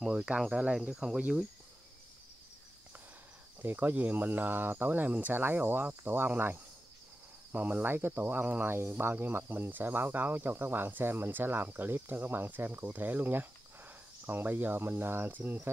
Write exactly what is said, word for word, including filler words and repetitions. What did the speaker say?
mười cân trở lên chứ không có dưới. Thì có gì mình tối nay mình sẽ lấy ổ tổ ong này, mà mình lấy cái tổ ong này bao nhiêu mặt mình sẽ báo cáo cho các bạn xem, mình sẽ làm clip cho các bạn xem cụ thể luôn nhé. Còn bây giờ mình xin phép.